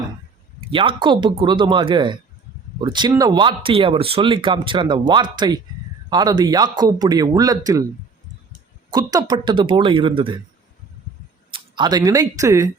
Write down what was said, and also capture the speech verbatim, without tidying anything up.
யாக்கோபுக்கு விரோதமாக ஒரு சின்ன வார்த்தையை அவர் சொல்லி காமிச்சார். அந்த வார்த்தை ஆனது யாக்கோப்புடைய உள்ளத்தில் குத்தப்பட்டது போல இருந்தது. அதை நினைத்து.